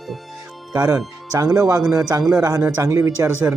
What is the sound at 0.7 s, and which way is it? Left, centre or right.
Speech, right.